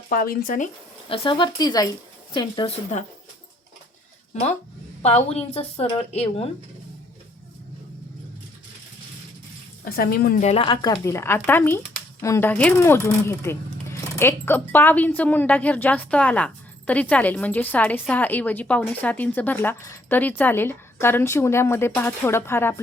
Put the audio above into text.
पाव इंचाने असा वरती जाईल सेंटरसुद्धा. मग पाऊण इंच सरळ येऊन असा मी मुंड्याला आकार दिला. आता मी मुंडाघेर मोजून घेते. एक पाव इंच मुंडाघेर जास्त आला तरी चालेल, म्हणजे 6.5 ऐवजी 6.75 इंच भरला तरी चालेल, कारण शिवण्यामध्ये पहा थोडंफार आपलं.